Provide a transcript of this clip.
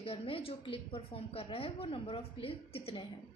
में जो click perform कर रहा है वो number of click कितने हैं।